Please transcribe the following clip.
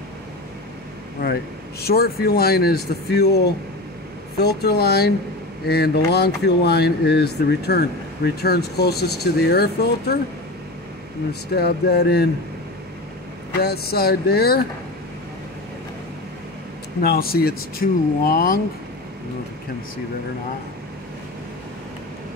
All right, short fuel line is the fuel filter line, and the long fuel line is the return. Return's closest to the air filter. I'm going to stab that in that side there. Now see, it's too long. I don't know if you can see that or not.